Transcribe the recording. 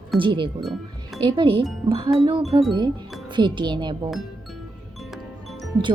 জিরে গুঁড়ো। এবারে ভালোভাবে ফেটিয়ে নেব।